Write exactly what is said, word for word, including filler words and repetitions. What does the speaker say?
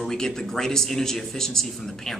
Where we get the greatest energy efficiency from the panel.